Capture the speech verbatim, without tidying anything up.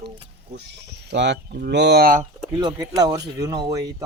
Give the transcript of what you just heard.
તો આ લો આ કિલ્લો કેટલા વર્ષ જૂનો હોય એ તો.